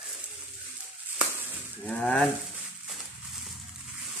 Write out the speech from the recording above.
Yan.